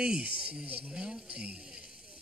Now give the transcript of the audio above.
Ice is melting.